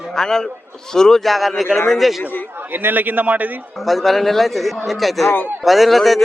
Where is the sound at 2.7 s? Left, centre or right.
Right.